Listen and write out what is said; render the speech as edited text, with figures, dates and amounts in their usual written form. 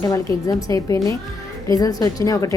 వాళ్ళకి ఎగ్జామ్స్ అయిపోయినాయి, రిజల్ట్స్ వచ్చినాయి. ఒక